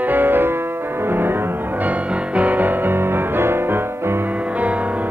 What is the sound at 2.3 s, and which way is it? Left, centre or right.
Music, right.